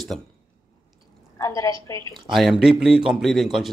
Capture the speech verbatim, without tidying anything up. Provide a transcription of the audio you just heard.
And the respiratory system. I am deeply, completely, and consciously.